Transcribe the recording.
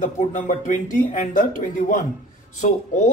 The port number 20 and the 21. So all